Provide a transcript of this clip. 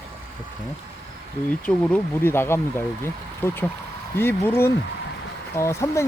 이렇게. 그리고 이쪽으로 물이 나갑니다. 여기 좋죠. 이 물은 300.